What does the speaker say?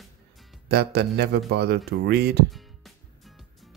that I never bothered to read.